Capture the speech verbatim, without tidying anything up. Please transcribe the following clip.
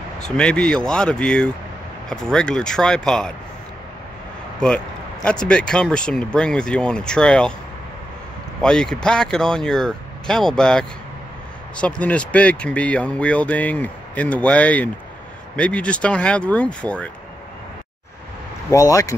So maybe a lot of you have a regular tripod, but that's a bit cumbersome to bring with you on a trail. While you could pack it on your CamelBak, something this big can be unwielding, in the way, and maybe you just don't have the room for it. While I can